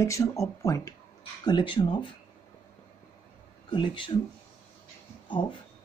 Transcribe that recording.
Collection of point, collection of.